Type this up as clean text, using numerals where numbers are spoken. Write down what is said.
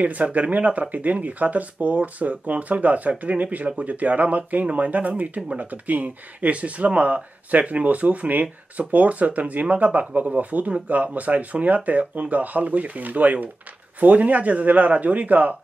खेड सरगर्मियां ना तरक्की देने की खातर स्पोर्ट्स कौंसल का सेक्रेटरी ने पिछला कुछ ध्याड़ा में कई नुमाइंदा नाल मीटिंग मुनअकिद की। इस सिलसिले में सेक्रेटरी मौसूफ ने स्पोर्ट्स तंजीमा का बक्ख बक्ख वफूद का मसाइल सुनिया ते उनका हल को यकीन दुआयो। फौज ने अज जिला राजौरी का।